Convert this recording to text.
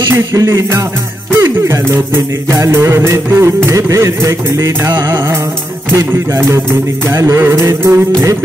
শিখলি না। দিন গেল দিন গেল রে তুই ভেবে দেখলি না, দিন গেল দিন গেল রে তুই ভেবে।